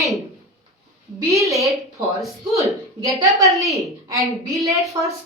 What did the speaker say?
And be late for school. Get up early and be late for.